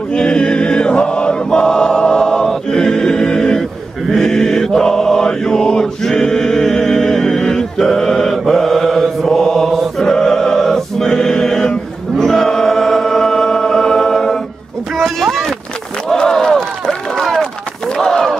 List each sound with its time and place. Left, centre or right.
0.1 s choir: left
2.7 s music: centre
4.1 s mantra: centre
12.2 s choir: centre
15.0 s a sound: centre
16.1 s run: centre
17.9 s a sound: centre